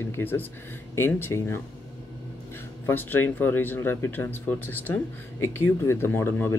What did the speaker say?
Cases in China. First train for regional rapid transport system equipped with the modern mobile.